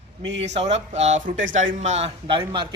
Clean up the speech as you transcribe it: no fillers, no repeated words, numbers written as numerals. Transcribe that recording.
मी सौरभ, फ्रुटेक्स डाळिंब मार्केट.